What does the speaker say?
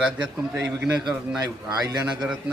राज्यात तुमच्या विघ्न करत नाही, अहिल्यानगरात नाही.